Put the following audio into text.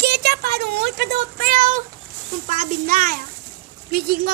กี้เจ้าปลาหนูกระโดดเปรี้ยวมันปลาบินได้อะ มีจริง